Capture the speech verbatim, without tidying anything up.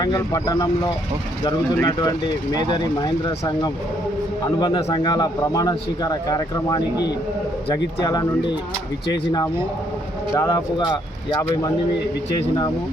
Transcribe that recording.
వరంగల్ పట్టణంలో జరుగుతున్నటువంటి మేదరి మహేంద్ర సంఘం అనుబంధ సంఘాల ప్రమాణ స్వీకార కార్యక్రమానికి జగిత్యాల నుండి విచ్చేసినాము. దాదాపుగా యాభై మందిని విచ్చేసినాము.